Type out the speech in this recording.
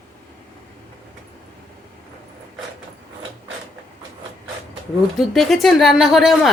রোদ্দুর দেখেছেন রান্নাঘরে আমার?